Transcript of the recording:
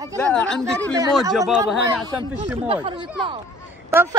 لا عندك في موج يا بابا هنا عشان فيش موج. طب.